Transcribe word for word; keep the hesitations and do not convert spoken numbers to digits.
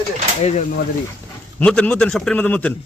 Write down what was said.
এই যে তোমাদের। মুতেন মুতেন, সবটির মধ্যে মুতেন।